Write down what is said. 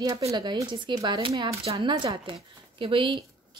पे लगाइए जिसके बारे में आप जानना चाहते हैं कि भाई।